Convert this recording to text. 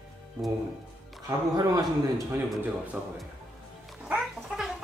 뭐 가구 활용하시는 데는 전혀 문제가 없어 보여요.